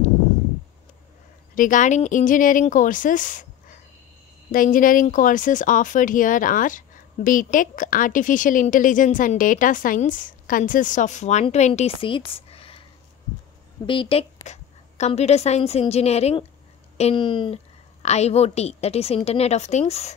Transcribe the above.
Regarding engineering courses, the engineering courses offered here are BTech Artificial Intelligence and Data Science consists of 120 seats, BTech Computer Science Engineering in IoT, that is Internet of Things,